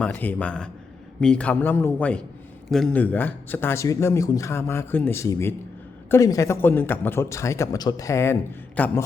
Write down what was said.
มาเทมา มีคำร่ำรวย เงินเหลือชะตาชีวิตเริ่มมีคุณค่ามากขึ้นในชีวิต ก็เลยมีใครสักคนหนึ่งกลับมาชดใช้กลับมาทดแทน กลับมา